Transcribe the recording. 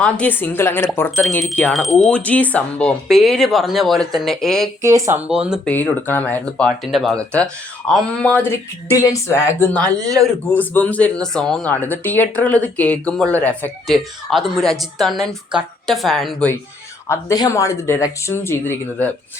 ആദ്യ സിംഗിൾ അങ്ങനെ പുറത്തിറങ്ങിയിരിക്കുകയാണ്. OG സംഭവം. പേര് പറഞ്ഞ പോലെ തന്നെ AK സംഭവം എന്ന് പേര് കൊടുക്കണമായിരുന്നു പാട്ടിന്റെ ഭാഗത്ത്. അമ്മാതിരി കിഡിലൻ സ്വാഗ്, നല്ലൊരു ഗൂസ് ബംസ് തരുന്ന സോങ് ആണിത്. തിയേറ്ററിൽ ഇത് കേൾക്കുമ്പോഴുള്ളൊരു എഫക്റ്റ്, അതും ഒരു അജിത് അണ്ണൻ കട്ട ഫാൻ ബോയ്, അദ്ദേഹമാണിത് ഡയറക്ഷൻ ചെയ്തിരിക്കുന്നത്.